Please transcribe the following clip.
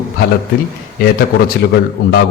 ഫലത്തിൽ ഏറ്റക്കുറച്ചിലുകൾ ഉണ്ടാകും.